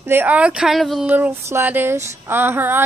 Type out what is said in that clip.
They are kind of a little flattish. Her